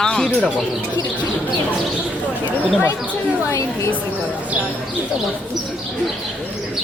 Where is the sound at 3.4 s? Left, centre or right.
Left.